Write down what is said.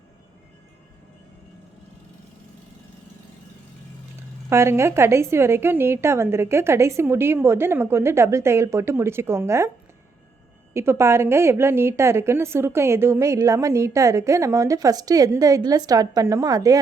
பாருங்கள், கடைசி வரைக்கும் நீட்டாக வந்திருக்கு. கடைசி முடியும் போது நமக்கு வந்து டபுள் தையல் போட்டு முடிச்சுக்கோங்க. இப்போ பாருங்கள் எவ்வளோ நீட்டாக இருக்குன்னு, சுருக்கம் எதுவுமே இல்லாமல் நீட்டாக இருக்குது. நம்ம வந்து ஃபஸ்ட்டு எந்த இதில் ஸ்டார்ட் பண்ணமோ அதே